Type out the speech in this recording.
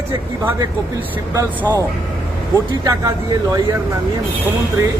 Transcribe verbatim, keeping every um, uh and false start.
কিভাবে কপিল সিব্বল সহ কোটি টাকা দিয়ে লয়ার নামিয়ে মুখ্যমন্ত্রী।